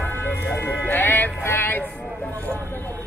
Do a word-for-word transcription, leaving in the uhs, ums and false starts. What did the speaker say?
Yes, guys.